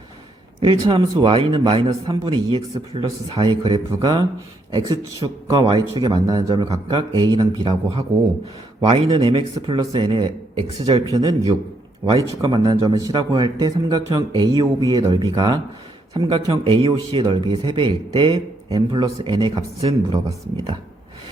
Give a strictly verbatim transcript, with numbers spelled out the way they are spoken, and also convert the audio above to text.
일 차 함수 y는 마이너스 삼분의 이엑스 플러스 사의 그래프가 x축과 y축에 만나는 점을 각각 a랑 b라고 하고 y는 mx 플러스 n의 x절편은 육, y축과 만나는 점은 c라고 할 때 삼각형 에이오비의 넓이가 삼각형 에이오씨의 넓이의 세 배일 때 m 플러스 n의 값은 물어봤습니다.